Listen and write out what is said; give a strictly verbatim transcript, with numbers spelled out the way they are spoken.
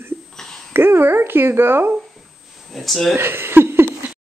Good work, Hugo. That's it.